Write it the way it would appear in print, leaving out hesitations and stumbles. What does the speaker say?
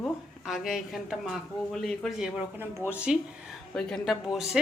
আগে এখানটা মাখবো বলে ইয়ে করেছি, এবার ওখানে বসি, ওইখানটা বসে।